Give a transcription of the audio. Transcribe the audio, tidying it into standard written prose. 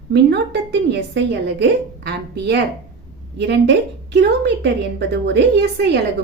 மின்னோட்டத்தின் எஸ்ஐ அலகு ampere. 2. Kilometre என்பது ஒரு எஸ்ஐ அலகு.